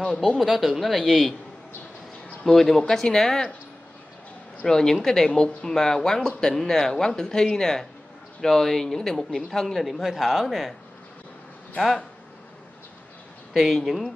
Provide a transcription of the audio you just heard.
Thôi, 40 đối tượng đó là gì? 10 đề mục Kasina, rồi những cái đề mục mà quán bất tịnh nè, quán tử thi nè, rồi những đề mục niệm thân như là niệm hơi thở nè. Đó. Thì những